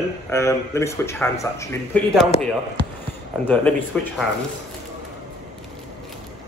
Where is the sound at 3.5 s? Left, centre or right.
Centre.